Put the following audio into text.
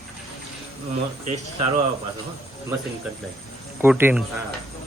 Test સારો આવે પાછો હો, મશીન કરતા. કુટીન. હા.